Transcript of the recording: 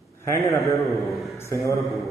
Hi అండి, నా పేరు శనివారపు.